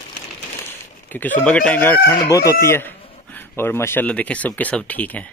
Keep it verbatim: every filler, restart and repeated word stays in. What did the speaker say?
क्योंकि सुबह के टाइम यार ठंड बहुत होती है। और माशाल्लाह देखें, सब के सब ठीक हैं।